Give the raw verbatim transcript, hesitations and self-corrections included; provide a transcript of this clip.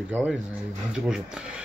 Головина, и мы дружим.